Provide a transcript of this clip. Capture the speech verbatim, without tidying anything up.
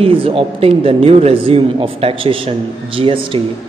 Is opting the new regime of taxation G S T.